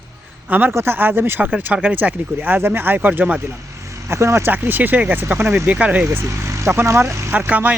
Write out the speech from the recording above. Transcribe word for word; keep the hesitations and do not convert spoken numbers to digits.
আমার কথা, আজ আমি সরকারি সরকারি চাকরি করি, আজ আমি আয়কর জমা দিলাম, এখন আমার চাকরি শেষ হয়ে গেছে, তখন আমি বেকার হয়ে গেছি, তখন আমার আর কামাই।